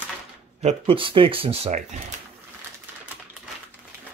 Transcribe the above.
Let's put steaks inside.